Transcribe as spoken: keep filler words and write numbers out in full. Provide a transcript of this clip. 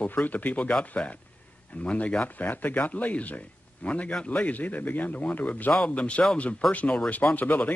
Fruit, the people got fat. And when they got fat, they got lazy. And when they got lazy, they began to want to absolve themselves of personal responsibility.